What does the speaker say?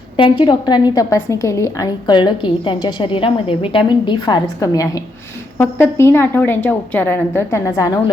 त्यांची डॉक्टरांनी तपासणी केली आणि कळलं की त्यांच्या शरीरामध्ये व्हिटॅमिन डी फारच कमी आहे. फक्त 3 आठवड्यांच्या उपचारानंतर त्यांना जाणवलं.